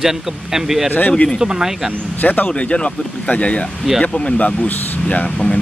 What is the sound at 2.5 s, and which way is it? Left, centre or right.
Speech, left.